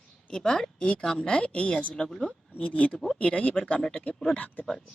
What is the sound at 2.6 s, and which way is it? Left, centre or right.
Speech, left.